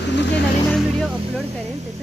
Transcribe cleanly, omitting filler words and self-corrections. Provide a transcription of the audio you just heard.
की मी जे नवीन नवीन video upload करेल त्याचं.